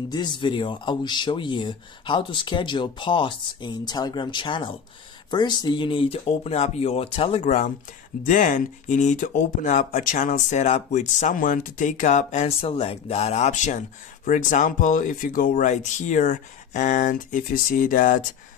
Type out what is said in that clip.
In this video, I will show you how to schedule posts in Telegram channel. Firstly, you need to open up your Telegram, then you need to open up a channel set up with someone to take up and select that option. For example, if you go right here and if you see that